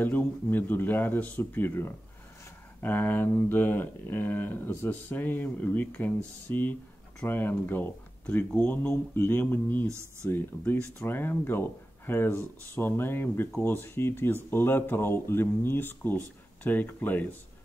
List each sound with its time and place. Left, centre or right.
0.0 s speech: left